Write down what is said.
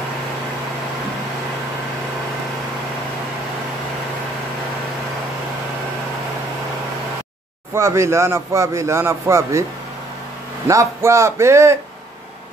Frape la, n ap frape la, n ap frape. N ap frape.